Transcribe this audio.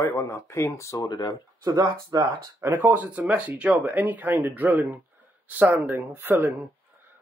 Right, want that paint sorted out. So that's that. And of course it's a messy job, but any kind of drilling, sanding, filling,